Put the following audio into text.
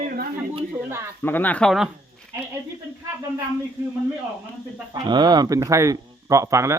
ทำบุญ0 บาท มันก็น่าเข้าเนาะ ไอ้ที่เป็นคราบดำๆนี่คือมันไม่ออกนะมันเป็นตะไคร่ เออมันเป็นไข้เกาะฝังแล้ว